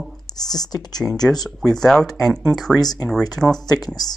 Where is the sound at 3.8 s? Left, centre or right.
Left.